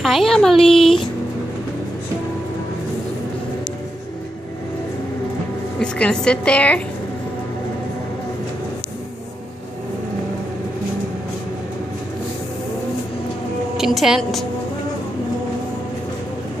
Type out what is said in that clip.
Hi, Emily. Just gonna sit there. Content.